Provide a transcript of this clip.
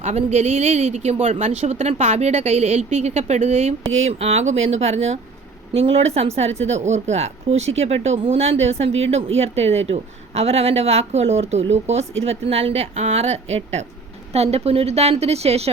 അവൻ ഗലീലയിൽ ഇരിക്കുമ്പോൾ മനുഷ്യപുത്രൻ പാപിയുടെ കയ്യിൽ ഏൽപ്പിക്കപ്പെടുകയും ആകും എന്ന് പറഞ്ഞ് നിങ്ങളോട് സംസാരിച്ചത് ഓർക്കുക. ക്രൂശിക്കപ്പെട്ടു, മൂന്നാം ദിവസം വീണ്ടും ഉയിർത്തെഴുന്നേറ്റു. അവർ അവന്റെ വാക്കുകൾ ഓർത്തു. ലൂക്കോസ് 24:6-8. തന്റെ പുനരുത്ഥാനത്തിനു ശേഷം.